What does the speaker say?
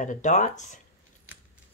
Of dots.